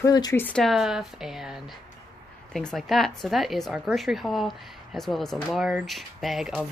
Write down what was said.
Toiletry stuff and things like that. So that is our grocery haul, as well as a large bag of